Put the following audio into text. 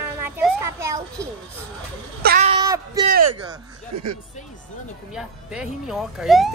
Matheus Capel 15. Tá, pega! Com 6 anos eu comia terra e minhoca. Ele